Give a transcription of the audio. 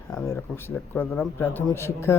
আমি এরকম সিলেক্ট করে দিলাম। প্রাথমিক শিক্ষা।